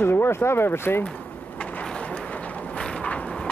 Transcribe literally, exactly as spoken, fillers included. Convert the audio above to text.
This is the worst I've ever seen.